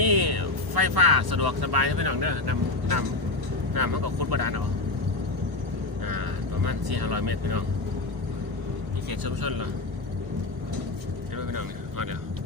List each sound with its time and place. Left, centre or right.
0.0 s speech: right
6.1 s speech: right
9.0 s speech: right
11.3 s vehicle: right